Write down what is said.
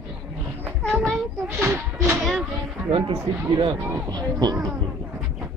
I want to feed giraffe. You want to feed giraffe?